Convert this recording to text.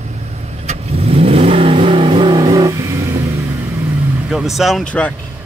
Got the soundtrack.